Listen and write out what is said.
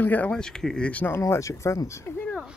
Gonna get electrocuted. It's not an electric fence. Is it not?